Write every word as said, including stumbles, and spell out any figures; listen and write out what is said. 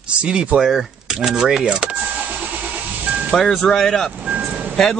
C D player, and radio. Fires right up. Head.